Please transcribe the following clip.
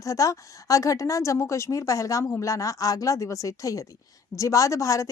હતા. આ ઘટના જમ્મુ કાશ્મીર પહેલગામ હુમલાના આગલા દિવસે થઈ હતી, જે બાદ ભારતે